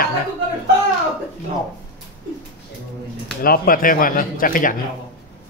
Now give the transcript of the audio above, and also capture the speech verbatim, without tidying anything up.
แล้วกูก็เป็นพ่อ เดี๋ยวเราเปิดเทอมก่อนนะจะขยัน